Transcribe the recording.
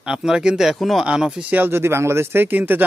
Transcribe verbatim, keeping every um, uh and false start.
আপনারা কিন্তু এখনো আনঅফিসিয়াল যদি বাংলাদেশ থেকে কিনতে যান।